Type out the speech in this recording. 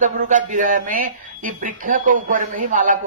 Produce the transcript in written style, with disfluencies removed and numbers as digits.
डमरू का विरह में ये वृक्ष को ऊपर में ही माला को।